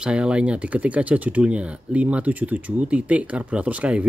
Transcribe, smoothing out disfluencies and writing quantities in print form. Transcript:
Saya lainnya, diketik aja judulnya 577 titik karburator Skyway.